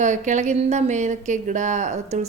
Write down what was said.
ಕೆಳಗಿಂದ ಮೇಲಕ್ಕೆ ಗಿಡ ತುಳಸಿ.